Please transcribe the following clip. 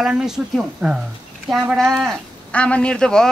दालानमै सुत्थ्यौँ। त्यहाँबाट आमा निर्दो भयो।